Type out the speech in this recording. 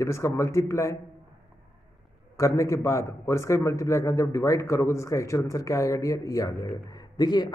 जब इसका मल्टीप्लाई करने के बाद और इसका भी मल्टीप्लाई करना, जब डिवाइड करोगे तो इसका एक्चुअल आंसर क्या आएगा डियर, ये आ जाएगा। देखिए।